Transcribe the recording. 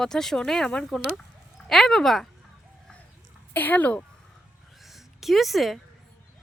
কথা শোনে আমার কোনো। এই বাবা, হ্যালো, কি হয়েছে?